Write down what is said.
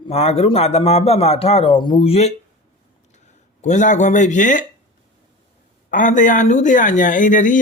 မဟာကရုဏာသမာပတ်မှထတော်မူ၍ ကွင်းစကွင်းပိတ်ဖြင့် အာသယာနုသယဉာဏ် ဣန္ဒြိ